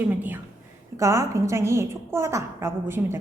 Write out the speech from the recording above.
돼요. 그러니까 굉장히 촉구하다라고 보시면 될.